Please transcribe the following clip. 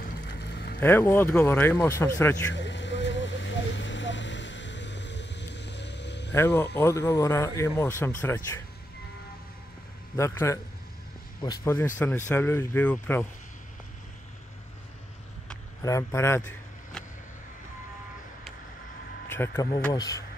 Evo odgovora, imao sam sreću. Evo odgovora, imao sam sreće. Dakle, gospodin Stanisavljević bio u pravu. Rampa radi. Čekamo voz.